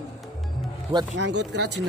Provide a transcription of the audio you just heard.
Buat ngangkut kerajinan.